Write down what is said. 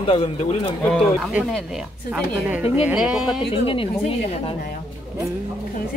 그러는데 우리는 또 아무거나 해도 돼요. 아무거나 해도 돼요. 100년이나 똑같아. 100년이나 100년이나 달라요.